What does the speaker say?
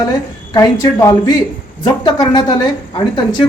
आले, काहींचे डॉल्बी जप्त करण्यात आले आणि त्यांचे.